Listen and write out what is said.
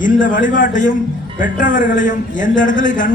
இந்த வழிபாட்டையும் பெற்றவர்களையும் எந்த இடத்துல கண்.